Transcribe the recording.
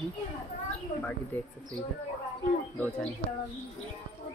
बाकी देख सकते हो इधर दो जन।